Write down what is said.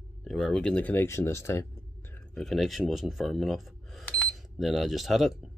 There we are, we're getting the connection this time. Our connection wasn't firm enough. Then I just had it.